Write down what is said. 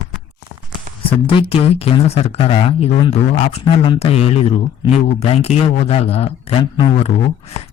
ಸದ್ಯಕ್ಕೆ ಕೇಂದ್ರ ಸರ್ಕಾರ ಇದೊಂದು ಆಪ್ಷನಲ್ ಅಂತ ಹೇಳಿದ್ರು. ನೀವು ಬ್ಯಾಂಕಿಗೆ ಹೋದಾಗ ಬ್ಯಾಂಕ್ನವರು.